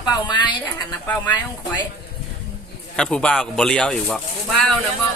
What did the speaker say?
เป้าหมายนะหั่นน่ะ เป้าหมายของข่อย คันผู้บ่าวก็บ่เลี้ยวอีกบ่ ผู้บ่าวน่ะบ่